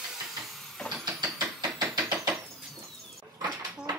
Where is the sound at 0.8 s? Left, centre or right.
Centre.